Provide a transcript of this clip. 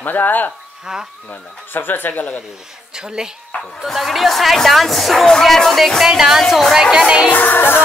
मजा आया? हाँ। मजा। सबसे अच्छा क्या लगा तुझको? छोले। तो दगड़ियों शायद डांस शुरू हो गया है, तो देखते हैं डांस हो रहा है क्या नहीं। चलो।